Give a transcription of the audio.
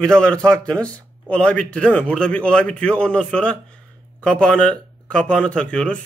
Vidaları taktınız. Olay bitti değil mi? Burada bir olay bitiyor. Ondan sonra kapağını takıyoruz.